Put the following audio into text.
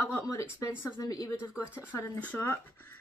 A lot more expensive than what you would have got it for in the shop.